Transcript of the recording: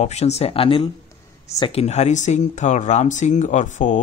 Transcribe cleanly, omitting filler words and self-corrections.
Option है Anil, second Hari Singh, third Ram Singh और